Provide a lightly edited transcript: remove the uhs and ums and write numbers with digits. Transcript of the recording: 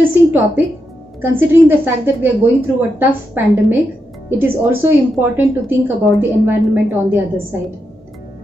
Interesting topic. Considering the fact that we are going through a tough pandemic, it is also important to think about the environment on the other side.